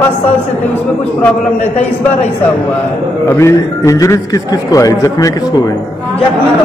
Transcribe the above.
5 साल से थे, उसमें कुछ प्रॉब्लम नहीं था, इस बार ऐसा हुआ है। अभी इंजरीज किस किस को आई, जख्मी किसको हुई? जख्मी तो।